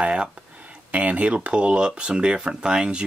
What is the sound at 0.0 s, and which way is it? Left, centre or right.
Speech, right.